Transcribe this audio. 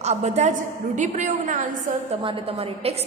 આ બધા જ રૂઢિપ્રયોગના આન્સર તમારે તમારી ટેક્સ્ટ.